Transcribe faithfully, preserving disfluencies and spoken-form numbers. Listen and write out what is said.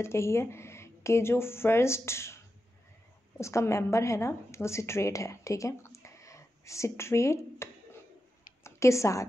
यही है कि जो फर्स्ट उसका मेंबर है ना, वो सिट्रेट है, ठीक है। सिट्रेट के साथ।